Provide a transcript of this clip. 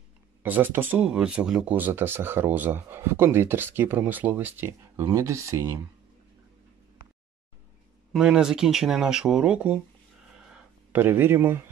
Застосовується глюкоза та сахароза в кондитерській промисловості, в медицині. Ну і на закінчення нашого уроку перевіримо.